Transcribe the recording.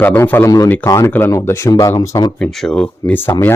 ప్రథమ ఫలంలోని కానుకలను దశంభాగం సమర్పించు. నీ సమయాన్ని.